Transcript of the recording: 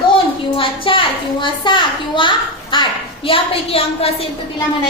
2 किंवा 4 किंवा 6 किंवा 8 यापैकी अंक असेल तर तिला म्हणायचं.